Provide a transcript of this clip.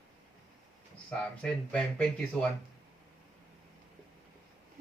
3 เส้นแบ่งเป็นกี่ส่วน